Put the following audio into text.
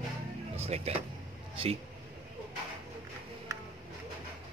Just like that. See?